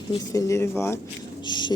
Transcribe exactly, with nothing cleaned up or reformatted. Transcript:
Miğferleri var. Şu.